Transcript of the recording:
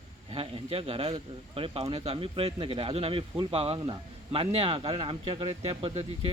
ह्या हेंच्या घरा कडेन पावण्याचो आमी प्रयत्न केला. अजून आमी फूल पावंक ना, मान्य आहा, कारण आमच्या कडेन त्या पद्दतीचे.